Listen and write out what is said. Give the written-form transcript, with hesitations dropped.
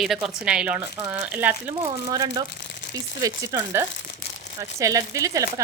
ചെയ്ത കുറച്ച് നൈലോൺ എല്ലാത്തിലും ഒന്നോ രണ്ടോ പീസ് വെച്ചിട്ടുണ്ട്. ചിലതിൽ ചിലപ്പോൾ.